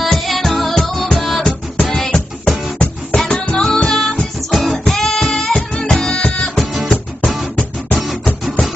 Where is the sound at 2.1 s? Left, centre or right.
Left.